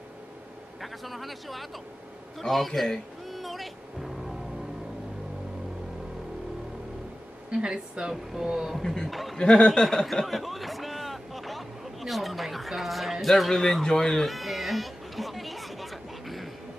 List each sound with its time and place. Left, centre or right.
0.7 s speech: centre
7.5 s speech: centre
8.8 s speech: centre
9.4 s speech: centre
9.7 s a sound: centre